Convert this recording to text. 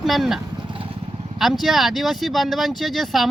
घटनांना आमच्या आदिवासी बांधवांचे जे.